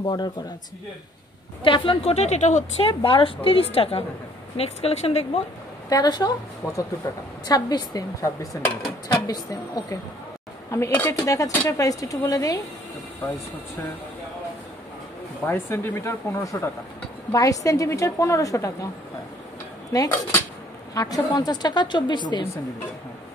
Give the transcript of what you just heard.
Border করা আছে, Teflon coated, এটা হচ্ছে 1230 টাকা। নেক্সট কালেকশন দেখবো, 1375 টাকা। 26 same. 26 centimetre. 26 same, ওকে। আমি এটা একটু দেখাচ্ছি, এটার প্রাইসটা একটু বলে দিই। প্রাইস হচ্ছে 22 সেন্টিমিটার 1500 টাকা। 22 সেন্টিমিটার 1500 টাকা। হ্যাঁ। নেক্সট 850 টাকা, 24 সেম। সেন্টিমিটার, হ্যাঁ।